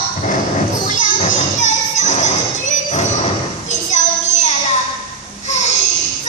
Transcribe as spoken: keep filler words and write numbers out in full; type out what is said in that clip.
无聊这个小小的蜘蛛也消灭了。唉。